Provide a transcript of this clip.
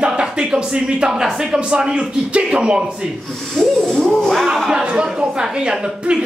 T'entarter comme c'est mis, t'embrasser comme Sonny ou te kicker comme Monty. Wow! Je vais te comparer à notre plus